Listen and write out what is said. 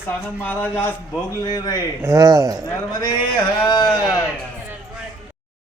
सानप महाराज आज भोग ले रहे. हाँ. नर्मदे हर.